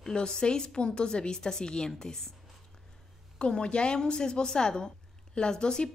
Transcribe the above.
Los 6 puntos de vista siguientes. Como ya hemos esbozado, las dos